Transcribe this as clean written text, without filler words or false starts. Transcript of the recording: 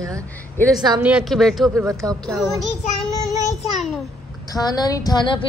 यार इधर सामने आके बैठो, फिर बताओ क्या हुआ। मुझे खाना नहीं खाना। खाना नहीं खाना। फिर।